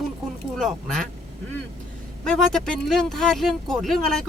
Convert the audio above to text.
บุญคุณกูหรอกนะ ไม่ว่าจะเป็นเรื่องทาสเรื่องโกรธเรื่องอะไร